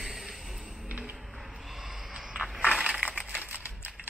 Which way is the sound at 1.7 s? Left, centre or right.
Centre.